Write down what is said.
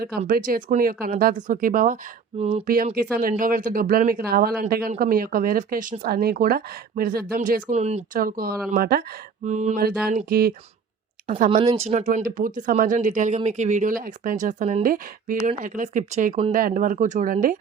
Complete చేసుకుని ఈ యొక్క అన్నదాత సుఖీభవ, పిఎం కిసాన్ రెండో విడత డబ్బులను మీకు రావాలంటే కనుక మీ యొక్క వెరిఫికేషన్స్ అన్నీ కూడా మీరు సిద్ధం చేసుకుని ఉంచుకోవాలన్నమాట. మరి దానికి సంబంధించినటువంటి పూర్తి సమాచారం డీటెయిల్గా మీకు ఈ వీడియోలో ఎక్స్ప్లెయిన్ చేస్తానండి. వీడియోని ఎక్కడ స్కిప్ చేయకుండా ఎండ్ వరకు చూడండి.